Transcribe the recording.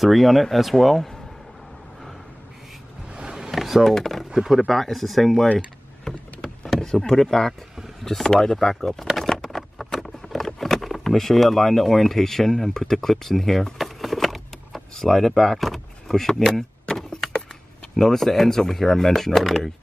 3 on it as well. So to put it back, it's the same way. So put it back, just slide it back up. Make sure you align the orientation and put the clips in here. Slide it back, push it in. Notice the ends over here I mentioned earlier.